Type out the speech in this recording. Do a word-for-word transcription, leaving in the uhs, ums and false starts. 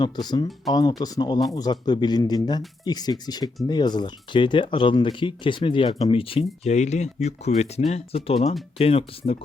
Noktasının A noktasına olan uzaklığı bilindiğinden x eksi şeklinde yazılır. C D aralığındaki kesme diyagramı için yayılı yük kuvvetine zıt olan C noktasında.